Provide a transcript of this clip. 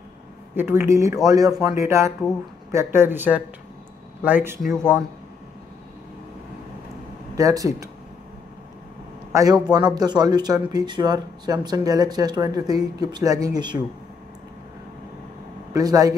It will delete all your phone data to factory reset like new phone. That's it. I hope one of the solution fix your Samsung Galaxy S23 keeps lagging issue. Please like.